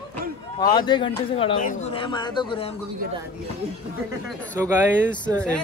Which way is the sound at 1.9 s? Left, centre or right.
Centre.